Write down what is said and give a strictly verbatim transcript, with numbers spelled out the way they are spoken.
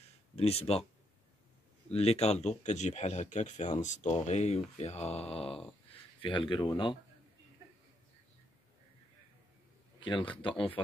بالنسبة les cale-dos كتجي بحال هكاك، فيها نص doré وفيها فيها الكرونه. كاينه المخدة en face.